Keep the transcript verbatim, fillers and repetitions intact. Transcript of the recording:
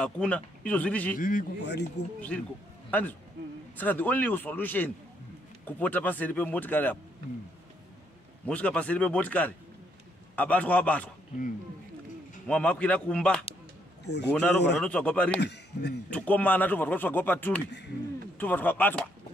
Hakuna izvo zviri chii? Zviriko. Zviriko, andizvo? Saka the only solution kupota paseri pemotikari apo. Mosvika paseri pemotikari, abatwa abatwa, mwamakwira kumba, gona robva ranotsvagwa pariri, tukomana tobva twatsvagwa paturi, tobva twabatwa.